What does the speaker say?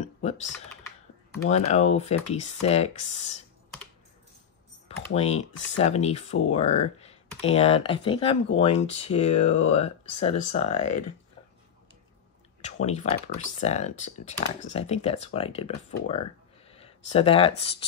Whoops, 1056.74. And I think I'm going to set aside 25% in taxes. I think that's what I did before. So that's